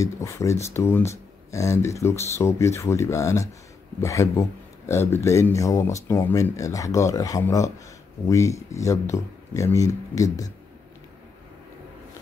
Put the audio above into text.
Of red stones and it looks so beautiful. يبقى أنا بحبه لأن هو مصنوع من الأحجار الحمراء ويبدو جميل جدا.